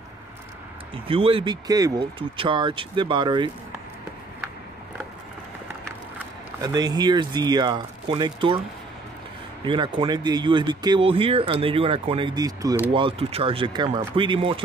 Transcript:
USB cable to charge the battery. And then here's the connector. You're gonna connect the USB cable here, and then you're gonna connect this to the wall to charge the camera. Pretty much.